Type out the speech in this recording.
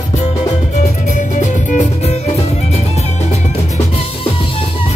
(no speech)